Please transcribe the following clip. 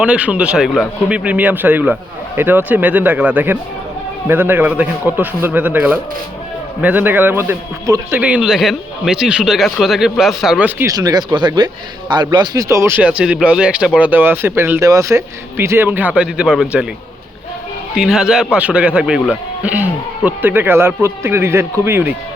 অনেক সুন্দর শাড়িগুলো, খুবই প্রিমিয়াম শাড়িগুলো। এটা হচ্ছে মেজেন্টা কালার, দেখেন মেজেন্টা কালারটা দেখেন কত সুন্দর magenta colour. Magenta কালারের মধ্যে প্রত্যেকটা কিন্তু দেখেন ম্যাচিং সুতার কাজ করা থাকবে, প্লাস সার্ভাস কি স্টোনের কাজ করা থাকবে। আর ব্লাউজ পিস তো অবশ্যই আছে, যে ব্লাউজে এক্সট্রা বড় দেওয়া আছে, প্যানেল দেওয়া আছে, পিঠে এবং হাতায় দিতে পারবেন চাইলে। 3500 টাকা থাকবে এগুলা। প্রত্যেকটা কালার, প্রত্যেকটা ডিজাইন খুবই ইউনিক।